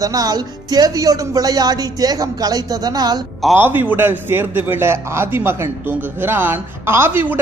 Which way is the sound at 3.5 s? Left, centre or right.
Right.